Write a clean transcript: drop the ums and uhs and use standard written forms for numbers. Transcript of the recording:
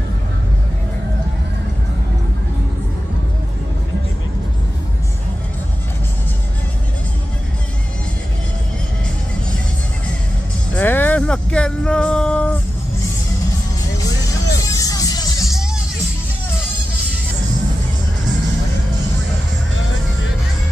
No que no.